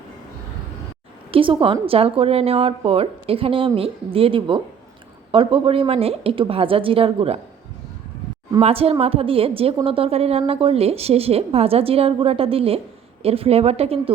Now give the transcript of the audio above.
কিছুক্ষণ জাল করে নেওয়ার পর এখানে আমি দিয়ে দিব অল্প পরিমাণে একটু ভাজা জিরার গুঁড়া। মাছের মাথা দিয়ে যে কোনো তরকারি রান্না করলে শেষে ভাজা জিরার গুঁড়াটা দিলে এর ফ্লেভারটা কিন্তু